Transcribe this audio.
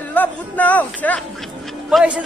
ल बुझ्न हौ। पैसा।